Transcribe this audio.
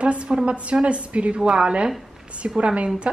Trasformazione spirituale, sicuramente.